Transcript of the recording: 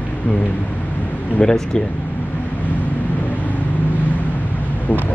Berat sikit lah.